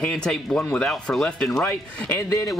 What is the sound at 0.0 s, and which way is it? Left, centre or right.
Speech, centre.